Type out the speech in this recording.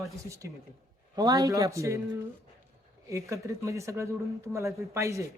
नावाची सिस्टीम येते. हो, आहे की आपल्याकडे. ब्लॉकचेन एकत्रित म्हणजे सगळं जोडून तुम्हाला ते पाहिजे.